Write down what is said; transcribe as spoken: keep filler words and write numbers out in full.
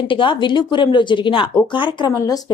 గా విల్లుపురంలో జరిగిన ఓ కార్యక్రమంలో.